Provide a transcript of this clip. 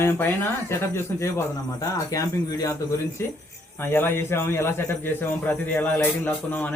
మేము పైన సెటప్ చేసుకుని చేయబోతున్నాం అన్నమాట. ఆ క్యాంపింగ్ వీడియో అంత గురించి ఎలా చేసాము, ఎలా సెటప్ చేసాము, ప్రతిదీ ఎలా లైటింగ్ లాక్కున్నాం.